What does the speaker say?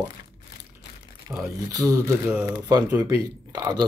啊，以致这个犯罪被打着。